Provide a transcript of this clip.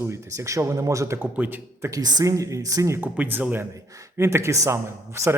Якщо ви не можете купити такий синій, купіть зелений. Він такий самий.